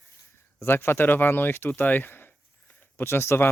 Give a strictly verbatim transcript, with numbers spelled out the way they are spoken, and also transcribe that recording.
Zakwaterowano ich tutaj, poczęstowano.